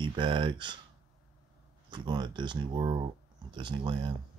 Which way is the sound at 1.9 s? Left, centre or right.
Centre.